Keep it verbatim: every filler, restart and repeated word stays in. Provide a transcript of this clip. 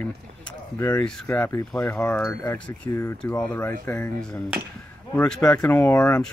Very scrappy, play hard, execute, do all the right things, and we're expecting a war. I'm sure.